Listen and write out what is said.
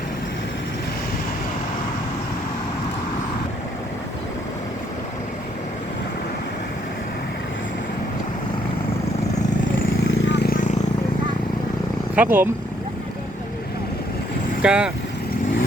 ครับผม กา